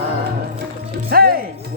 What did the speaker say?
Hey!